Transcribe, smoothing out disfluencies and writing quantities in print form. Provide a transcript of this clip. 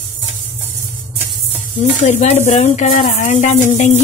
നിങ്ങൾക്ക് ഒരുപാട് brown colour ആകണ്ടെന്നുണ്ടെങ്കിൽ.